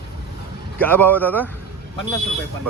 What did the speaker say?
काय भाव आहे दादा? 50 रुपये, 50.